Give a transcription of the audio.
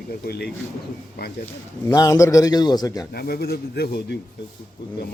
કોઈ લઈ ગયું કશું 5,000? ના, અંદર ઘરી ગયું હશે ક્યાં. ના, મેં બધું બધે શોધ્યું.